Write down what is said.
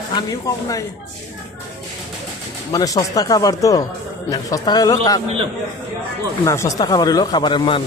পানিও কম নাই, মানে সস্তা খাবার তো না, সস্তা হলো না, সস্তা খাবার হলো খাবারের মান।